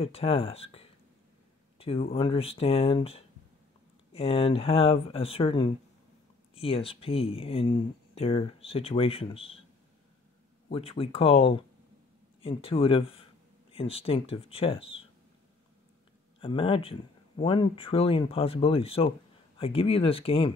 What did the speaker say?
A task to understand and have a certain ESP in their situations, which we call intuitive instinctive chess. Imagine 1 trillion possibilities. So I give you this game.